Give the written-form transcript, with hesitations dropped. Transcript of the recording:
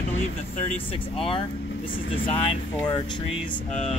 I believe the 36R, this is designed for trees